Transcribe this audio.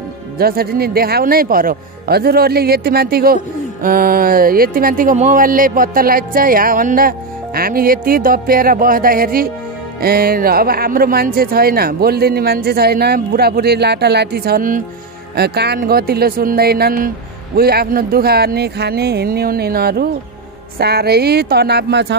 जसरी नै देखाउनै पर्यो। हजुरहरूले यति माथिको मोबाइलले पत्ता लाग्छ। यहाँभन्दा हामी यति दपिएर बस्दाखेरि अब हाम्रो मान्छे छैन, बोलिदिने मान्छे छैन, बुढाबुढी लाटालाटी छन्, कान गतिलो सुन्दैनन्, उही आफ्नो दुःख गर्ने खाने हिँड्ने हुन्। यिनीहरू साह्रै तनावमा छौँ।